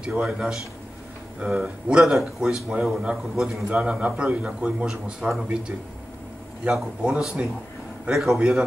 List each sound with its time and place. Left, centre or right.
0.0 s a man's voice: centre
3.3 s a man's voice: centre
3.8 s a man's voice: centre